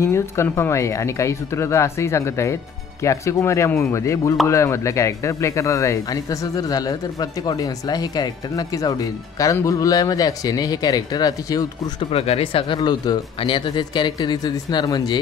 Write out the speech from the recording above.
ही news confirm आहे आणि काही सूत्र तर असंही सांगत आहेत की अक्षय कुमार या मूवीमध्ये भूलभुलैयामधला कॅरेक्टर प्ले करणार आहेत आणि तसं जर झालं तर प्रत्येक ऑडियन्सला हे कॅरेक्टर नक्कीच आवडेल, कारण भूलभुलैयामध्ये अक्षयने हे कॅरेक्टर अतिशय उत्कृष्ट प्रकारे साकारलं होतं आणि आता तेच कॅरेक्टर इथं दिसणार म्हणजे.